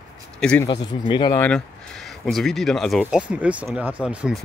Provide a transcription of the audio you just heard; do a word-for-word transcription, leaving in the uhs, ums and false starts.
Ist jedenfalls eine fünf Meter Leine. Und so wie die dann also offen ist und er hat seinen fünf